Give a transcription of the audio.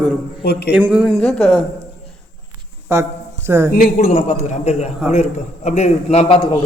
Okay. இவங்க இங்கே sir. நீங்கள் கொடுங்க, நான் பார்த்துக்கிறேன். அப்படியே இருக்கிறேன், அப்படியே இருப்பேன், அப்படியே இருக்கட்டும், நான் பார்த்துக்கிறேன்.